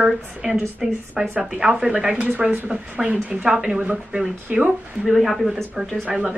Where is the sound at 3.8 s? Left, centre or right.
Right.